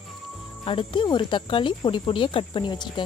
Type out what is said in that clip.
அடுத்து ஒரு தக்காளி பொடி பொடியாக கட் பண்ணி வச்சுருக்கேன்.